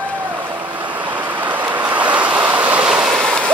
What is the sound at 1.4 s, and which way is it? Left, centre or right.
Waves, right.